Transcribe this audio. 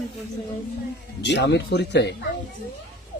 জি। স্বামীর পরিচয়।